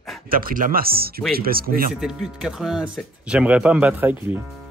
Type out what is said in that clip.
T'as pris de la masse. Tu pèses combien? C'était le but, 87. J'aimerais pas me battre avec lui.